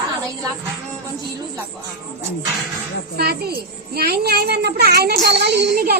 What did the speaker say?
ఇది లాక్కో. కొంచెం ఈ లూజ్ లాక్కో. కాదు, న్యాయం న్యాయం అన్నప్పుడు ఆయన గెలవాలి, ఈయన.